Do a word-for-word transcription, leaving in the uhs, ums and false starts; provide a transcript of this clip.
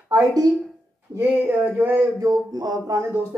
ID ये जो है जो पुराने दोस्त।